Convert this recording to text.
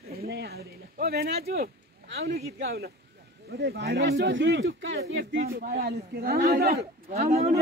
ओ भेनाजु आउनु गीत गाउन। यसो दुई टुक्का, एक दुई टुक्का। आउनु।